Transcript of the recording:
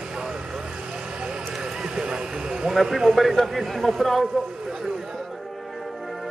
Un primo meritatissimo applauso.